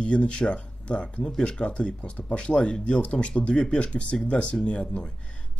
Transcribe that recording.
Янычар. Так, ну пешка А3 просто пошла. Дело в том, что две пешки всегда сильнее одной.